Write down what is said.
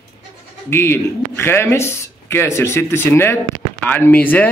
جيل خامس، كاسر 6 سنات على الميزان.